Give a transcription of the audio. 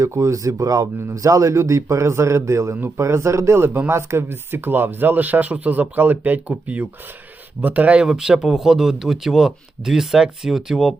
Яку зібрав, блін. Взяли люди і перезарядили. Ну, перезарядили, БМС-ка відсікла. Взяли ще щось, то запхали 5 копійок. Батареї взагалі повиходили от його дві секції, от його.